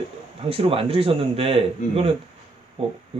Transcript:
방식으로 만들으셨는데 이거는 뭐.